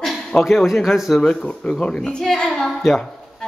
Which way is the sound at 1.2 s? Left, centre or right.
Centre.